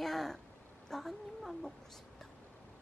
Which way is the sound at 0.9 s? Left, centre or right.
Centre.